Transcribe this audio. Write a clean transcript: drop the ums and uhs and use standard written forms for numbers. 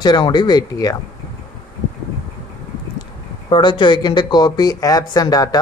നേരം കൂടി വെയിറ്റ് ചെയ്യാം. ഇപ്പോൾ ഇവിടെ ചോദിക്കുന്നുണ്ട് copy apps and data.